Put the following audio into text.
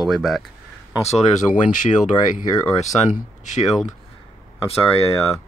The way back. Also, there's a windshield right here, or a sun shield. I'm sorry, a